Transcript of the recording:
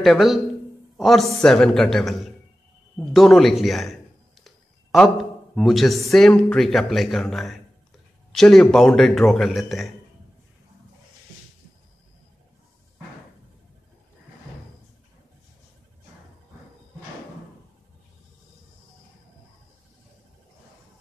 Table और 7 का table दोनों लिख लिया है। अब मुझे same trick apply करना है। चलिए बाउंड्री ड्रॉ कर लेते हैं।